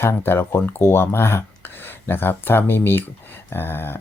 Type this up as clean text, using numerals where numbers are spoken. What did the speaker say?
ช่างแต่ละคนกลัวมาก นะครับ ถ้าไม่มี